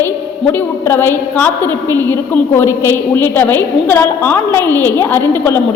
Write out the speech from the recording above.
முடிவுற்றவை, காத்திருப்பில் இருக்கும் கோரிக்கை உள்ளிட்டவை உங்களால் ஆன்லைன்லேயே அறிந்து கொள்ள முடியும்.